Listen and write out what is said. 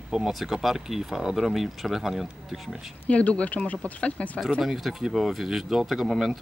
Pomocy koparki, falodromu i przelewanie tych śmieci. Jak długo jeszcze może potrwać Państwa akcja? Trudno mi w tej chwili powiedzieć. Do tego momentu,